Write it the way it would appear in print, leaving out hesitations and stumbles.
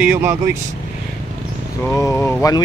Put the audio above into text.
Mga gawiks. So one way.